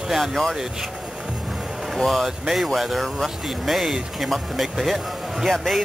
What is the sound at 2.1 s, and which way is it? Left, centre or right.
Speech, centre.